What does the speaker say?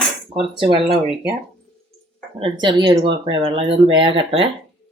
കുറച്ച് വെള്ളം ഒഴിക്കാം. ചെറിയൊരു കോപ്പ വെള്ളം. ഇതൊന്ന് വേകട്ടെ.